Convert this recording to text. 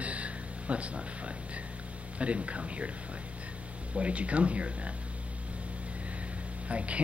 Let's not fight. I didn't come here to fight. Why did you come here then? I came.